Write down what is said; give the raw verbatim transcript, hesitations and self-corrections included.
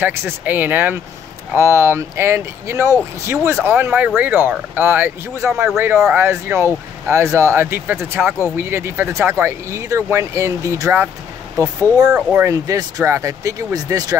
Texas A and M. Um, and, you know, he was on my radar. Uh, he was on my radar as, you know, as a, a defensive tackle. If we need a defensive tackle, I either went in the draft before or in this draft. I think it was this draft.